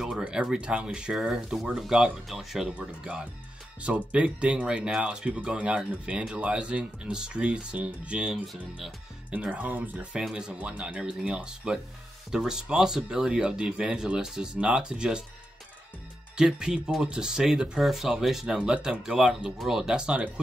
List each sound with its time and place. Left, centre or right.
0.4 s speech: right
1.6 s speech: centre
1.9 s speech: centre
2.2 s speech: centre
2.8 s speech: right
3.8 s speech: right
9.3 s speech: right
10.3 s speech: right
11.0 s speech: right
16.3 s speech: centre
17.7 s speech: centre
18.6 s speech: right
20.0 s speech: right